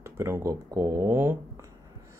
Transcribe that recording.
특별한 거 없고.